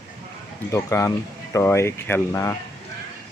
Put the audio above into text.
দোকান, টয়, খেলনা।